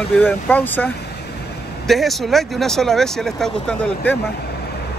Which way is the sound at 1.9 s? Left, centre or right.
Centre.